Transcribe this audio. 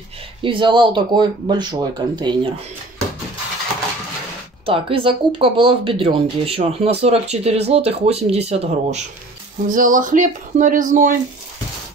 И взяла вот такой большой контейнер. Так, и закупка была в Бедренке еще на 44 злотых 80 грош. Взяла хлеб нарезной.